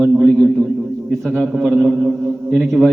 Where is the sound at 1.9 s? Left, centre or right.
Centre.